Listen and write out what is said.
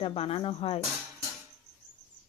বানানো হয়।